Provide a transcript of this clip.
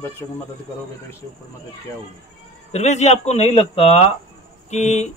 बच्चों की मदद करोगे तो इससे ऊपर मदद क्या होगी। परवेज जी, आपको नहीं लगता कि